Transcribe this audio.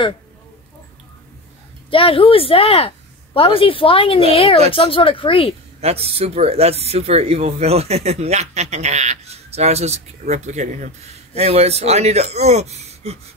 Dad, who is that? Why was he flying in the air like some sort of creep? That's super evil villain. So I was just replicating him. Anyways, I need to.